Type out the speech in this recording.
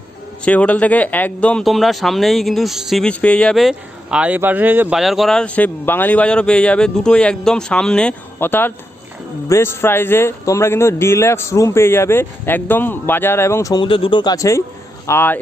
সেই হোটেল থেকে একদম তোমরা সামনেই কিন্তু সি বিচ পেয়ে যাবে। আর এপাশে বাজার করার সে বাঙালি বাজারও পেয়ে যাবে, দুটোই একদম সামনে। অর্থাৎ বেস্ট প্রাইসে তোমরা কিন্তু ডিলাক্স রুম পেয়ে যাবে একদম বাজার এবং সমুদ্র দুটোর কাছেই। আর।